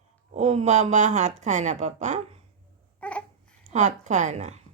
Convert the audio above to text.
ও বাবা, হাত খায় না পাপা, হাত খায় না।